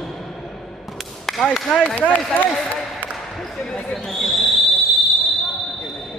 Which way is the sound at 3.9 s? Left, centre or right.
Centre.